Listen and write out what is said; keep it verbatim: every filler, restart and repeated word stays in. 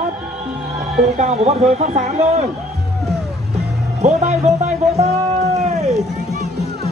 Tự cao của Bắc Giới phát sáng rồi. Vỗ tay, vỗ tay, vỗ tay.